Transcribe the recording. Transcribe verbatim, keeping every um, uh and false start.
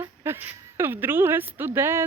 Вдруге студент.